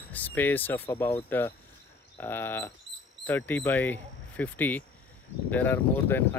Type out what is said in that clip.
Space of about 30 by 50, there are more than